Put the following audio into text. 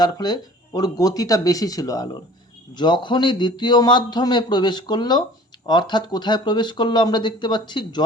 যার ফলে ওর গতিটা বেশি ছিল আলোর। যখনই দ্বিতীয় মাধ্যমে প্রবেশ করলো, অর্থাৎ কোথায় প্রবেশ করলো আমরা দেখতে পাচ্ছি?